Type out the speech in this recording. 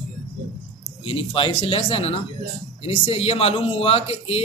यानी 5 से less than है ना। यानी इससे ये मालूम हुआ कि।